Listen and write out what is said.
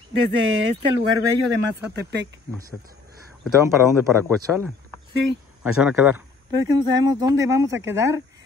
Desde este lugar bello de Mazatepec. ¿Ahorita van para dónde? ¿Para Cuetzalan? Sí. Ahí se van a quedar. Pero es que no sabemos dónde vamos a quedar.